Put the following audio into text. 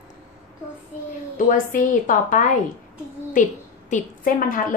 ตัว C ตัว C ต่อไป D ติดเส้นบรรทัดเลย